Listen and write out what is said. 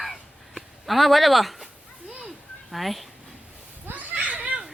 เอามาเบิดเลยบ่ ไป